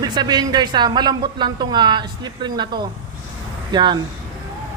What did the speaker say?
Ibig sabihin guys, malambot lang tong slip ring na to. Yan.